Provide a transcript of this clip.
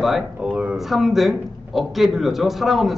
Bye. 3등 어깨 빌려줘 사랑 없는.